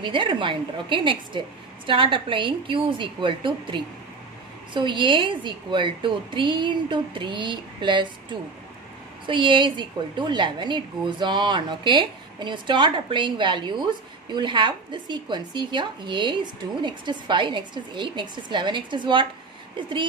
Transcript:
Be the remainder. Okay, next start applying q is equal to 3. So A is equal to 3 into 3 plus 2. So A is equal to 11. It goes on. Okay, when you start applying values, you will have the sequence. See here, A is 2, next is 5, next is 8, next is 11, next is what? Is 3.